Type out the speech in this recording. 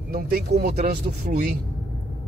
Não tem como o trânsito fluir.